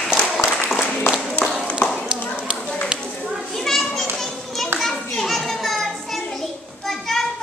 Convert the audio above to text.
You might be thinking if that's the end of our assembly, but don't.